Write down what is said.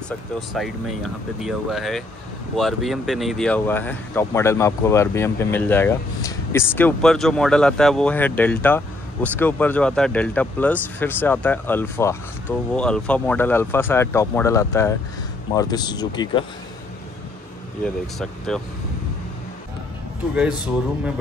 सकते हो साइड में यहाँ पे दिया हुआ है, ORVM पे नहीं दिया हुआ है। टॉप मॉडल में आपको ORVM पे मिल जाएगा। इसके ऊपर जो मॉडल आता है वो है डेल्टा, उसके ऊपर जो आता है डेल्टा प्लस, फिर से आता है अल्फ़ा। तो वो alpha model, alpha शायद टॉप मॉडल आता है मारुति सुजुकी का, ये देख सकते हो। तो गाइस शोरूम में।